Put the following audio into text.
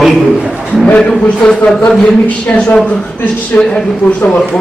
Her gün koğuşta startlar 20 kişiyken şu an 40-45 kişi her gün koğuşta var.